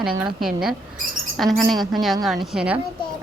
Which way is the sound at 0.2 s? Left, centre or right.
Centre.